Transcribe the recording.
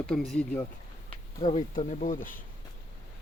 Потім з'їдять. Травить то не будеш.